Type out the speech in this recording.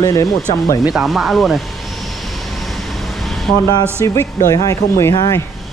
Lên đến 178 mã luôn này. Honda Civic đời 2012.